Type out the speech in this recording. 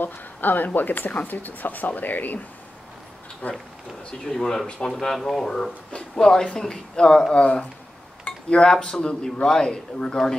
And what gets to constitute solidarity. All right, CJ, you want to respond to that at all, or? Well, I think you're absolutely right regarding